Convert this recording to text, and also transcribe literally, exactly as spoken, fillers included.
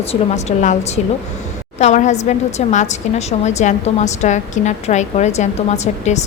ছিল, মাছটা লাল ছিল। তো আমার হাজব্যান্ড হচ্ছে মাছ কেনার সময় জ্যান্ত মাছটা কেনার ট্রাই করে, জ্যান্ত মাছের টেস্ট।